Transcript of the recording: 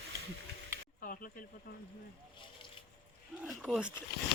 తోటలోకి వెళ్ళిపోతాం. కోస్తే.